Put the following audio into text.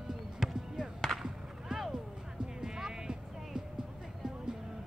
Yeah. Oh! Top of the tank. We'll take that one.